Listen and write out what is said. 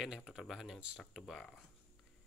Lihat bahan yang destructible.